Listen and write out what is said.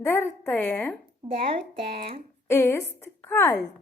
Der Tee Der Tee ist kalt.